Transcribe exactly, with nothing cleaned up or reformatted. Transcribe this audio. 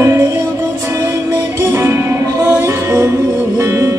你有個最美的邂逅。